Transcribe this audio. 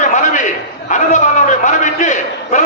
மனைவி அனந்தபாலனுடைய மனைவிக்கு.